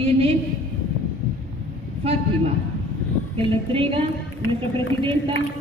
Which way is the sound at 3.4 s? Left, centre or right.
Right.